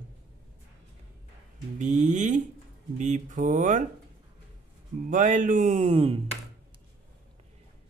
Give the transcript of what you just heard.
B, B for balloon.